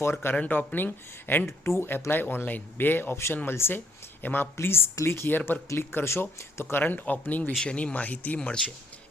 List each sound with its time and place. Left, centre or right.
0.0 s speech: left
0.3 s speech: left
1.5 s speech: left
7.6 s speech: centre
8.4 s speech: centre